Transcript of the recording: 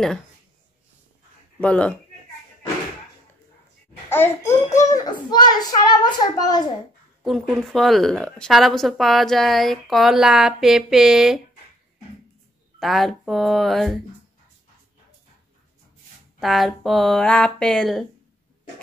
না, বলো। কোন কোন ফল সারা বছর পাওয়া যায়? কোন কোন ফল সারা বছর পাওয়া যায়? কলা, পেঁপে, তারপর আপেল।